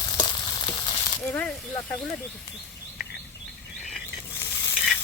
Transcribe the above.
এবার লতাগুলো দিয়ে দিচ্ছি।